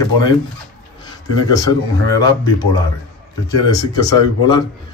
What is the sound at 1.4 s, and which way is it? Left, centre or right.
A man's voice, centre.